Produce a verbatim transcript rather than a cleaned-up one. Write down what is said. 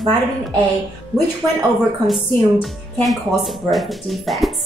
Vitamin A, which when overconsumed can cause birth defects.